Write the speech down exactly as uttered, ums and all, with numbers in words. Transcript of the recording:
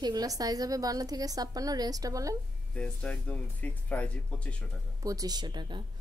এগুলো সাইজ হবে বান্ন থেকে ছাপ্পান্ন। রেঞ্জটা বলেন। রেঞ্জটা একদম ফিক্সড প্রাইসই পঁচিশশো টাকা। পঁচিশশো টাকা।